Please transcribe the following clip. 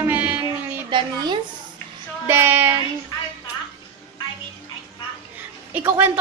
Kami ni Denise. Then, ikukwento.